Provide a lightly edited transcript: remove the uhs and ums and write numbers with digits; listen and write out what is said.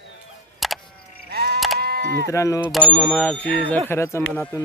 मित्रांनो, बाळूमामाची जर खरंच मनातून.